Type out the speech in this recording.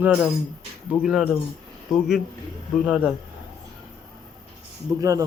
Bugünlerden.